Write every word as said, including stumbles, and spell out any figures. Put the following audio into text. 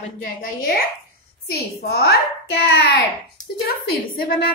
बन जाएगा ये? C for cat. तो चलो फिर से बना।